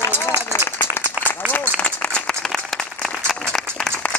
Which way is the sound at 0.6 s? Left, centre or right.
Left.